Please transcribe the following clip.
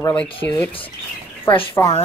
Really cute. Fresh Farm.